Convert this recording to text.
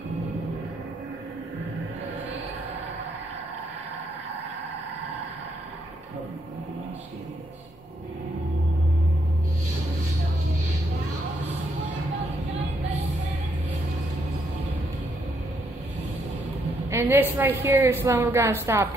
Covenant of the unsteadiness. And this right here is when we're gonna stop.